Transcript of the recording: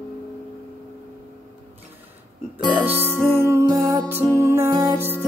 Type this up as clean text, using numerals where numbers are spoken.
Best thing about tonight's